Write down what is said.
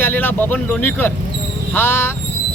आलेला बबन लोणीकर हा.